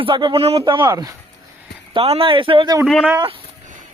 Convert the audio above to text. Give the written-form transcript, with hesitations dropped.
থাকবে ফোনের মধ্যে আমার, তা না এসে বলছে উঠবো না।